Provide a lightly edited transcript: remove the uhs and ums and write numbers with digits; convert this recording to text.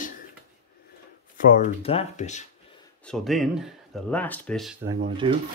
For that bit. So then the last bit that I'm going to do.